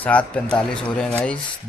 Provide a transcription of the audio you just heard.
7:45 हो रहे हैं गाइस।